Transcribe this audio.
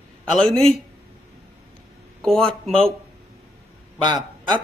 ឥឡូវនេះគាត់មកបាទ។